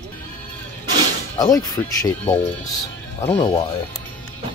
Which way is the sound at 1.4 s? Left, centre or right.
Centre.